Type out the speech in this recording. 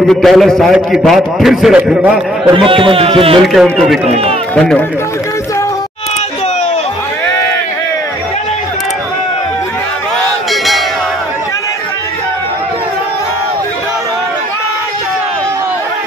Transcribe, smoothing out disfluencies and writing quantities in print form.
विद्यालय सहायक की बात फिर से रखूंगा और मुख्यमंत्री से मिलकर उनको भी कहूंगा। धन्यवाद।